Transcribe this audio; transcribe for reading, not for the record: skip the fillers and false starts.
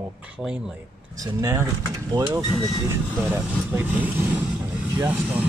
Cleanly. So now that the oil from the dish has flowed out completely, and they're just on